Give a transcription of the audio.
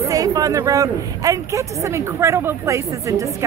Safe on the road and get to some incredible places and discover.